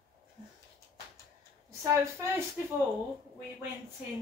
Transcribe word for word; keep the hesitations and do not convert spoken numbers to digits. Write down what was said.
So first of all, we went in.